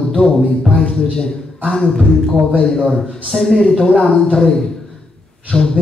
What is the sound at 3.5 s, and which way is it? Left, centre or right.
A man's voice, centre.